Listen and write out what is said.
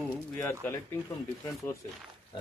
We are collecting from different sources.